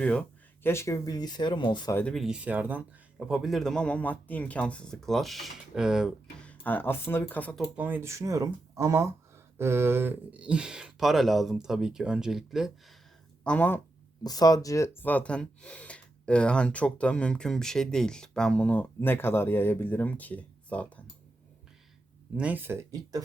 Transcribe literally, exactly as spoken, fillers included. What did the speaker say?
Keşke bir bilgisayarım olsaydı, bilgisayardan yapabilirdim ama maddi imkansızlıklar. Ee, hani aslında bir kasa toplamayı düşünüyorum ama e, para lazım tabii ki öncelikle. Ama bu sadece zaten e, hani çok da mümkün bir şey değil. Ben bunu ne kadar yayabilirim ki zaten. Neyse, ilk defa.